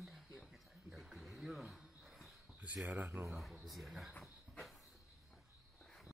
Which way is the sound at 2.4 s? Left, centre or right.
Right.